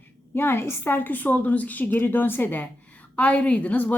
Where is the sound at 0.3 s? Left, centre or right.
Left.